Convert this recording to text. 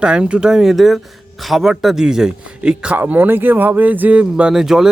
Time to time এদের খাবারটা দিয়ে যাই। এই অনেকে ভাবে যে মানে জলের।